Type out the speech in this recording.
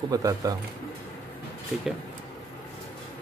बताता हूँ, ठीक है।